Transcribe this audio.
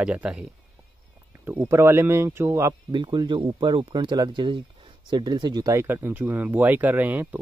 जाता है। तो ऊपर वाले में जो आप बिल्कुल जो ऊपर उपकरण चलाते, जैसे सीड ड्रिल से जुताई कर बुआई कर रहे हैं तो।